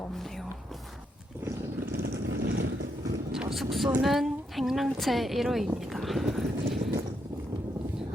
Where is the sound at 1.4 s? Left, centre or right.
Right.